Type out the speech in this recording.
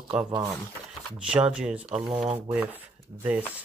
Of Judges along with this.